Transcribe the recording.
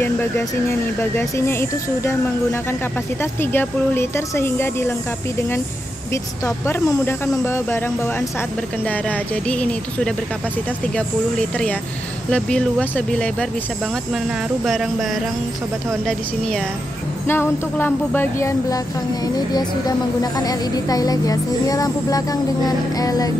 Bagasinya nih, bagasinya itu sudah menggunakan kapasitas 30 liter sehingga dilengkapi dengan bed stopper, memudahkan membawa barang bawaan saat berkendara. Jadi ini itu sudah berkapasitas 30 liter ya. Lebih luas, lebih lebar, bisa banget menaruh barang-barang Sobat Honda di sini ya. Nah, untuk lampu bagian belakangnya ini dia sudah menggunakan LED taillight ya, sehingga lampu belakang dengan elegan.